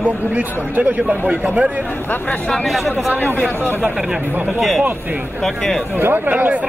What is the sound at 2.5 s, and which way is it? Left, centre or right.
Speech, centre.